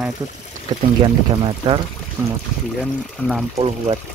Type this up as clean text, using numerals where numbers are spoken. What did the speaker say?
Itu ketinggian 3 meter, kemudian 60 watt.